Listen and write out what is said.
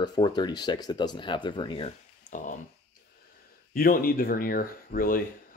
436 that doesn't have the vernier. You don't need the vernier, really.